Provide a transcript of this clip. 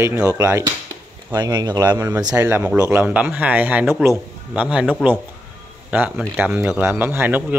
Ngược lại, quay ngược lại, mình xoay là một lượt là mình bấm hai nút luôn, bấm hai nút luôn. Đó, mình cầm ngược lại bấm hai nút.